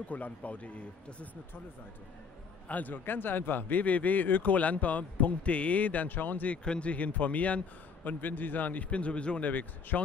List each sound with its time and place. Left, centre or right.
0.1 s a man's voice: left
2.7 s a man's voice: left
6.6 s speech: left
6.9 s a man's voice: left
8.0 s a man's voice: left
8.9 s speech: left
9.4 s a man's voice: left